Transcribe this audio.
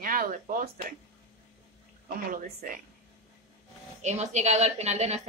De postre, como lo deseen. Hemos llegado al final de nuestra